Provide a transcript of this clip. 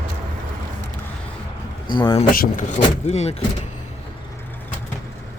Має машинка холодильник.